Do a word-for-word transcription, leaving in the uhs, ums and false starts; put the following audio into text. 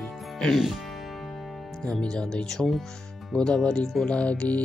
हामी जाँदैछौँ गोदावरीको लागि।